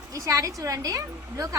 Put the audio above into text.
ఈ శారీ చూడండి, బ్లూ.